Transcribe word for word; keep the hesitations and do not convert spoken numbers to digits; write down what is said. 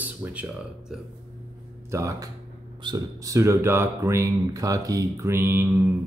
Which are the dark, sort of pseudo dark green, khaki green.